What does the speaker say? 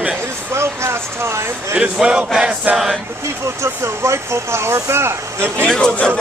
It is well past time. It is well past time. The people took their rightful power back. The people took